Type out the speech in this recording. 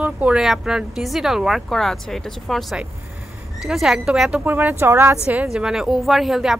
করে আপনার digital work করা আছে। এটা হচ্ছে ফ্রন্ট সাইড, ঠিক আছে? একদম এত পরিমাণে চড়া আছে যে মানে ওভার হেলদি।